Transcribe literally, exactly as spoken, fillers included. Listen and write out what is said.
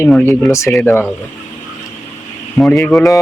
মুরগিগুলো ছেড়ে দেওয়া হবে। মুরগিগুলো।